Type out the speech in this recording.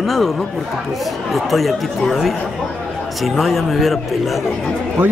¿No? Porque pues estoy aquí todavía. Si no, ya me hubiera pelado, ¿no?